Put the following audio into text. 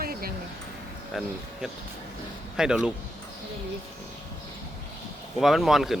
เฮ็ดหยังนี่ อันเฮ็ด ไฮดรอลิก ผมว่ามันม่อนขึ้น